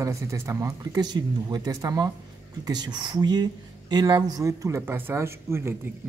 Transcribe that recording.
L'Ancien Testament, cliquez sur le Nouveau Testament, cliquez sur Fouiller, et là vous voyez tous les passages où il est